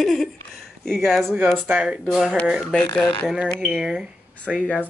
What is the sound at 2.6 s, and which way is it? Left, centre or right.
Speech, centre.